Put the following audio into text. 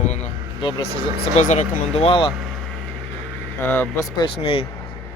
Добре себе зарекомендувала. Безпечний.